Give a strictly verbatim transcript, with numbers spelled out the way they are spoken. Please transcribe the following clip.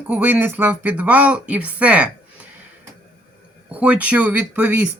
Винесла в підвал і все. Хочу відповісти.